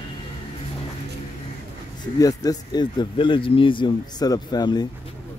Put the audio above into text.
So yes, this is the Village Museum setup, family.